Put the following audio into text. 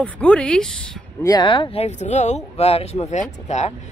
Of goodies. Ja, heeft Ro. Waar is mijn vent? Daar.